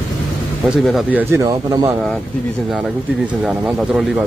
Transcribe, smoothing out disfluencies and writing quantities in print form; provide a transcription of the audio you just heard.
မဆွေမြတ်တရားကြည့်နော်ပထမက TV စင်စာနဲ့အခု TV စင်စာနော်ဒါကျွန်တော်လေးပါ။